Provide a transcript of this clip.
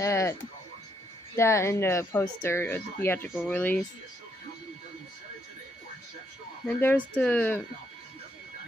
That and the poster of the theatrical release. Then there's the.